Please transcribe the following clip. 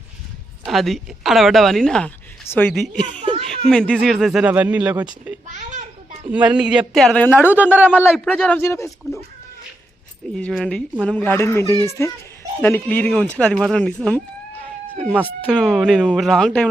అది అడబడ్డావని నా. సో ఇది మెంతి సీడ్స్ వేసాను, అవన్నీ ఇళ్ళకి వచ్చినాయి. మరి నీకు చెప్తే అర్థం కాదు. అడుగు తొందరగా, మళ్ళీ ఇప్పుడే జ్వరం సిరప్ వేసుకున్నాం. ఇది చూడండి, మనం గార్డెన్ మెయింటైన్ చేస్తే దాన్ని క్లీన్గా ఉంచాలి, అది మాత్రం నిజం. మస్తు నేను రాంగ్ టైం.